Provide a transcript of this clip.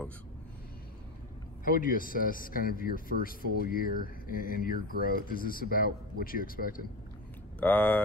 How would you assess kind of your first full year and your growth? Is this about what you expected?